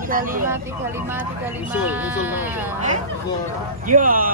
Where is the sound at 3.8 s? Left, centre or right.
Right.